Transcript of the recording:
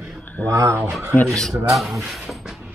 Wow. Yes. To that one.